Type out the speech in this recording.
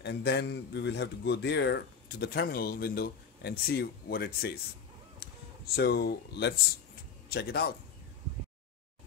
And then we will have to go there to the terminal window and see what it says. So let's check it out.